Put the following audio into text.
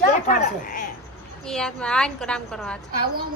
એ હાથમાં આન કરો, આમ કરો હાથ. આવું.